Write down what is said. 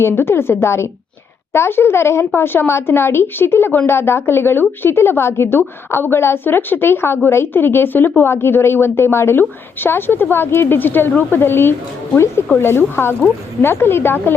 ಎಂದು ತಿಳಿಸಿದ್ದಾರೆ. ತಹಶೀಲ್ದಾರ್ ರೆಹನ್ ಪಾಷಾ ಮಾತನಾಡಿ, ಶಿಥಿಲಗೊಂಡ ದಾಖಲೆಗಳು ಶಿಥಿಲವಾಗಿದ್ದು ಅವುಗಳ ಸುರಕ್ಷತೆ ಹಾಗೂ ರೈತರಿಗೆ ಸುಲಭವಾಗಿ ದೊರೆಯುವಂತೆ ಮಾಡಲು ಶಾಶ್ವತವಾಗಿ ಡಿಜಿಟಲ್ ರೂಪದಲ್ಲಿ ಉಳಿಸಿಕೊಳ್ಳಲು ಹಾಗೂ ನಕಲಿ ದಾಖಲೆ.